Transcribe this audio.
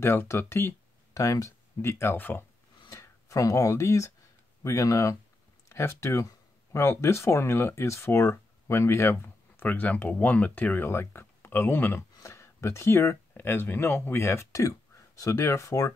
Delta T times d alpha. From all these, we're gonna have to, well, this formula is for when we have, for example, one material like aluminum. But here, as we know, we have two. So therefore,